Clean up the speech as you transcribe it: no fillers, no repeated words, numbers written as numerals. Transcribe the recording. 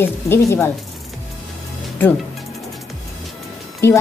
Is divisible, true. P1.